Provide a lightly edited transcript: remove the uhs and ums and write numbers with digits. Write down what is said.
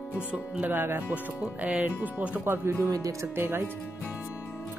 उस लगाया गया पोस्टर को। एंड उस पोस्टर को आप वीडियो में देख सकते हैं गाइज।